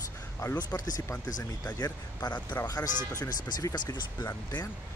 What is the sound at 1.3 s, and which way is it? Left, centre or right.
Speech, left.